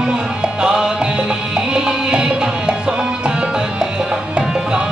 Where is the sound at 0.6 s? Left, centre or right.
Centre.